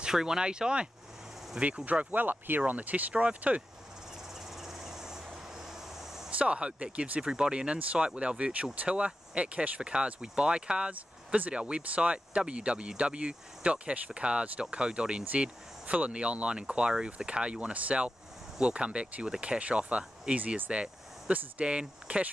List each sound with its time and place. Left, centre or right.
0.0 s speech: centre
2.0 s speech: right
4.6 s cricket: centre
6.3 s speech: right
10.9 s speech: right
11.5 s speech: right
20.3 s speech: right
21.3 s speech: right